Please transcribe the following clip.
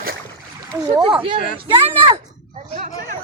О, я на.